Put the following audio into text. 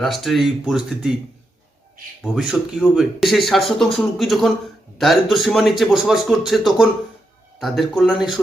রাষ্ট্রের এই পরিস্থিতি, ভবিষ্যৎ কি হবে? সেই 60% লোকই যখন দারিদ্র সীমা নিচে বসবাস করছে, তখন তাদের কল্যাণে।